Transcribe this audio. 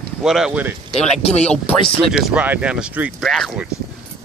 What up with it? They were like, give me your bracelet. You just riding down the street backwards.